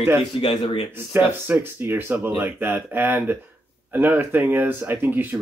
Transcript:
In case you guys ever get Steph 60 or something like that. And another thing is, I think you should